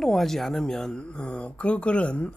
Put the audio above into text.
행동하지 않으면 그 글은